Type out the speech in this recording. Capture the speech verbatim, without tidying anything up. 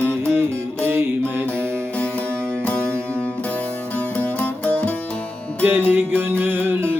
eğmeli. Deli gönül.